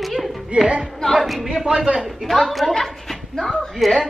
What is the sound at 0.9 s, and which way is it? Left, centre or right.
Speech, left.